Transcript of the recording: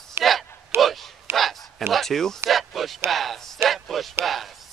Step, push, pass, and a 2. Step, push, pass, step, push, pass.